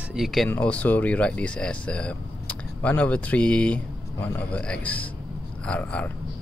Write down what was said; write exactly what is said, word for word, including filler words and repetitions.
You can also rewrite this as uh, one over three, one over x R R.